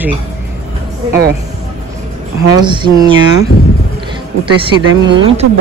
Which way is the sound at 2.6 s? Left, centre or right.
Centre.